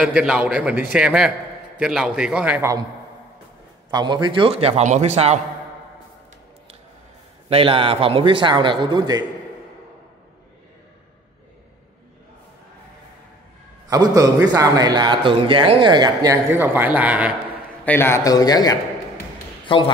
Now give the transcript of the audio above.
Lên trên lầu để mình đi xem ha. Trên lầu thì có hai phòng, phòng ở phía trước và phòng ở phía sau. Đây là phòng ở phía sau nè cô chú anh chị. Ở bức tường phía sau này là tường dán gạch nha, chứ không phải là, đây là tường dán gạch, không phải.